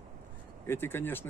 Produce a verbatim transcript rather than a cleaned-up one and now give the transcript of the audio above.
Эти, конечно,